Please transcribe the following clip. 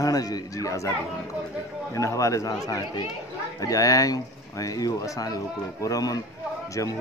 رهڻ جي آزادي هئڻ گهرجي. ان حوالي سان اسان هتي اڄ آيا آهيون ۽ اهو اسان جو هڪڙو پرامن جمهوري.